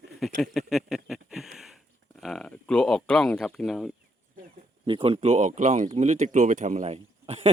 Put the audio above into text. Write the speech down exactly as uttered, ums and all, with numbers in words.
อ่ากลัวออกกล้องครับพี่น้อง มีคนกลัวออกกล้อง ไม่รู้จะกลัวไปทำอะไร